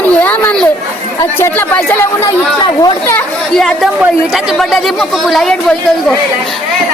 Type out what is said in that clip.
ఏమనలే. ఆ చెట్ల పైసలు ఏమున్నా ఇట్లా కొడితే ఈ అద్దం పోయి ఇటకి పడ్డది, ముక్కు పులయ్యడు పోయిందో. ఇగో.